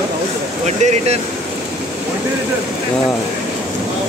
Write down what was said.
One day return. ಹಾಂ.